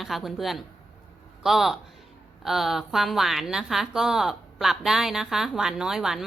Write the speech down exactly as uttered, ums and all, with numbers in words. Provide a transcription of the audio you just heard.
นะคะเพื่อนๆ ก็ เอ่อความหวานนะคะก็ปรับได้นะคะ หวานน้อยหวาน